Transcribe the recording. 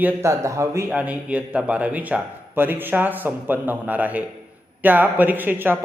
इयत्ता 10वी आणि इयत्ता 12वीच्या परीक्षा संपन्न होणार आहे. त्या परीक्षेच्या.